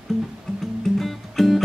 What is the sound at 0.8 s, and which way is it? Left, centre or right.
Music, centre.